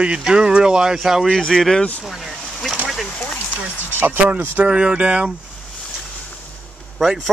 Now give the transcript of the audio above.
You do realize how easy it is. With more than 40 stores to choose I'll turn the stereo down. Right in front.